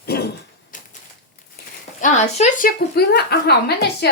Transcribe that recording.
А, що ще купила? Ага, у мене ще.